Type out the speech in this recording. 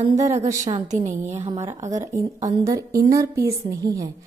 अंदर अगर शांति नहीं है, हमारा अगर अंदर इनर पीस नहीं है।